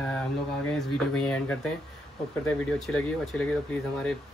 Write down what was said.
हम लोग आ गए, इस वीडियो को यहीं एंड करते हैं। होप करते हैं वीडियो अच्छी लगी हो। अच्छी लगी तो प्लीज़ हमारे।